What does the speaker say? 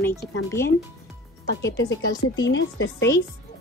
Nike también. Paquetes de calcetines de 6.